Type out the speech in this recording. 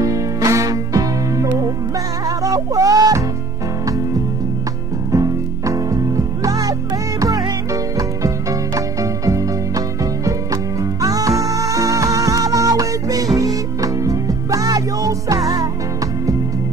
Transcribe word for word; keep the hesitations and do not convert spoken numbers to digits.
No matter what life may bring, I'll always be by your side.